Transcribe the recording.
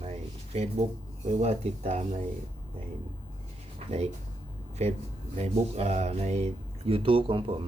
ใน Facebook หรือว่าติดตามใน เฟซในบุ๊กใน YouTube ของผม.